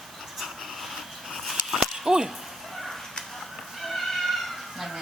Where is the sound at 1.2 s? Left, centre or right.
Centre.